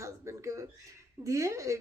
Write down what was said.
হাজব্যান্ডকে দিয়ে।